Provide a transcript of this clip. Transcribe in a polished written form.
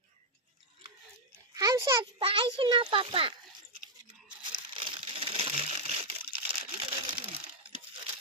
Hausa, paisi na, papa.